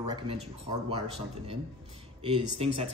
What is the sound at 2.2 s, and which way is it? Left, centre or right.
Speech, centre.